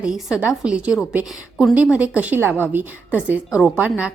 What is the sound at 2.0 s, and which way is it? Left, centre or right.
Speech, right.